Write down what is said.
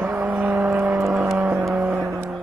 (no speech)